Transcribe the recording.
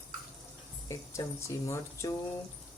1 ચમચી મરચું.